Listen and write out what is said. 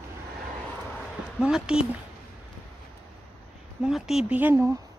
Mga TV. Mga TV yan, oh.